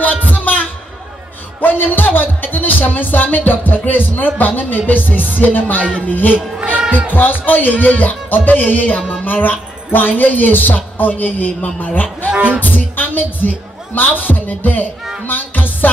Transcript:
Wɔtsema. Wonyim dɛ wɔdze adze no hyɛ me nsa, me Dr. Grace mereba na mebesiesie na mayɛ no yie because ɔyɛ yie a, ɔbɛyɛ yie ama mara, ɔannyɛ yie so a, ɔnnyɛ yie ma mara. Ntsi ame dze, mafa no dɛ mankasa.